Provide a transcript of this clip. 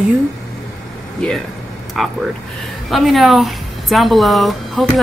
You? Yeah, awkward. Let me know down below. Hope you